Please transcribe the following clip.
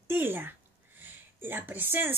Tela. La presencia.